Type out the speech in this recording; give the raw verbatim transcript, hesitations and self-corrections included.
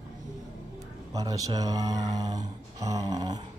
Para sa uh,